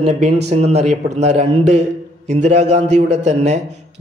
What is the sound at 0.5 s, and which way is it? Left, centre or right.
A man's voice, right.